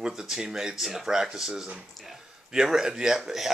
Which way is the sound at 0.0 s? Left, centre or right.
Centre.